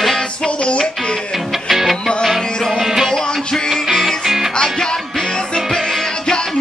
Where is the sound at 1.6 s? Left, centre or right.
Centre.